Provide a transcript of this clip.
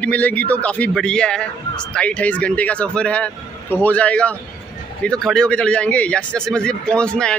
मिलेगी तो काफ़ी बढ़िया है, 27-28 घंटे का सफ़र है तो हो जाएगा, नहीं तो खड़े होके चले जाएंगे। जैसे जैसे मर्जी पहुंचना है।